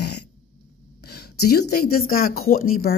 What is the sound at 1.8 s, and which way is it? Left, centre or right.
Speech, left.